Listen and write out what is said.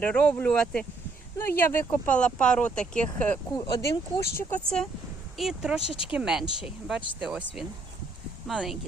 Перероблювати. Ну, я викопала пару таких, один кущик оце і трошечки менший. Бачите, ось він маленький.